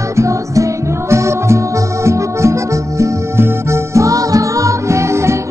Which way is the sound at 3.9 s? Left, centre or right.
Right.